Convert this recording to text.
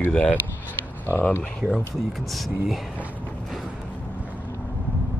Do that. Here, hopefully you can see.